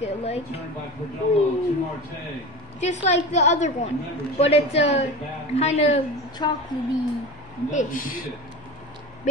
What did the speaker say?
Like, just like the other one, but it's a kind of chocolatey-ish.